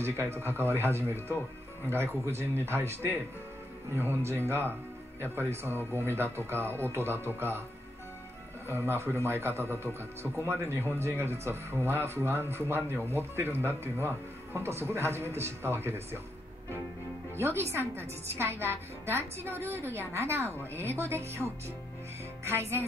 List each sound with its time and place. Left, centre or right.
0.0 s speech: right
8.6 s speech: right
17.4 s speech: right